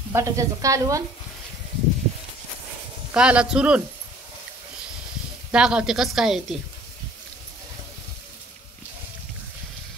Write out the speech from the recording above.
बटाट्याचं कालवण काला चुरून दाखवते कसं काय येते.